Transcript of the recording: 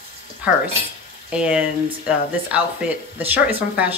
purse. And this outfit, the shirt is from Fashion.